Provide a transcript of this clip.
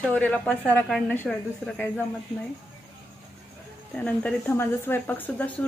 शौर्यला पसारा काढण्याशिवाय दुसरं काही जमत नाही. त्यानंतर इथं माझा स्वयंपाकसुद्धा सुरू.